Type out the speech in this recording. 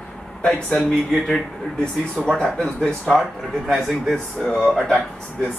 Type cell mediated disease. So what happens? They start recognizing this attacks this.